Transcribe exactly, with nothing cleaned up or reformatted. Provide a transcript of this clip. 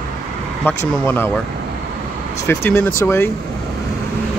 Maximum one hour. It's fifty minutes away.